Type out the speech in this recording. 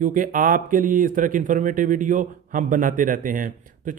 क्योंकि आपके लिए इस तरह की इन्फॉर्मेटिव वीडियो हम बनाते रहते हैं। तो।